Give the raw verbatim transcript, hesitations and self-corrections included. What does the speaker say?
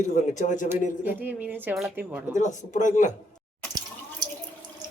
இருக்கு பாருங்க, செவ செவன்னு இருக்குது. பெரிய மீன் செவளத்தையும் போடலாம். இதெல்லாம் சூப்பராக இருக்குல்ல?